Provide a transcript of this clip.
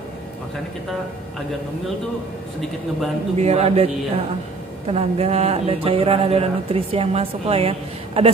Makanya kita agak ngemil tuh sedikit ngebantu buat biar ada tenaga, ada buat cairan, ada tenaga. Nutrisi yang masuk lah ya. Ada.